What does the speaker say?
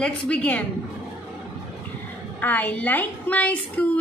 Let's begin. I like my school.